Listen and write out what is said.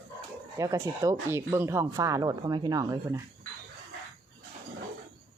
เดี๋ยวก็สิตกอีกเบิ่งท้องฟ้าโลดพ่อแม่พี่น้องเอ้ยพุ่นนะ